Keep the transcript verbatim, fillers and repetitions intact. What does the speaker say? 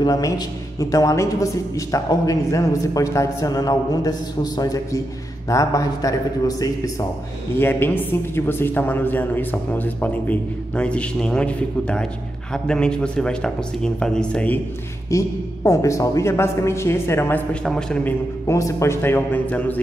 Tranquilamente. Então, além de você estar organizando, você pode estar adicionando alguma dessas funções aqui na barra de tarefa de vocês, pessoal. E é bem simples de você estar manuseando isso, ó, como vocês podem ver, não existe nenhuma dificuldade. Rapidamente você vai estar conseguindo fazer isso aí. E, bom, pessoal, o vídeo é basicamente esse, era mais para estar mostrando mesmo como você pode estar aí organizando os